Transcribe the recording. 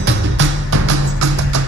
(no speech)